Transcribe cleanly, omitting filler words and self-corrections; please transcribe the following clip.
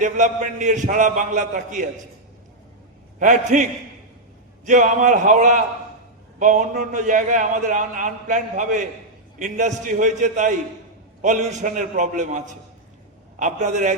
Development নিয়ে সারা বাংলা তাকিয়ে আছে। হ্যাঁ, ঠিক যে আমার হাওড়া বা অন্য অন্য জায়গায় আমাদের আনপ্ল্যান্ড ভাবে ইন্ডাস্ট্রি হয়েছে, তাই পলিউশনের প্রবলেম আছে। আপনাদের।